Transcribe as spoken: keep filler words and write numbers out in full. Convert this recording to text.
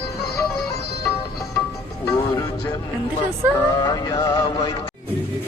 എന്ത് രസം.